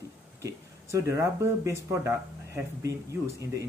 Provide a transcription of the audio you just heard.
Okay, so the rubber-based product have been used in the